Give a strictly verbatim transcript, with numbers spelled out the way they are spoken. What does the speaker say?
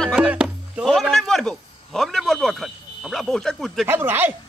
हम नहीं मरबो, हम नहीं मरबो अखन, हमरा बहुते कुछ देख। है बुढ़ा।